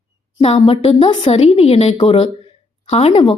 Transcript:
நான் மட்டும்தான் சரின்னு எனக்கு ஒரு ஆணவம்.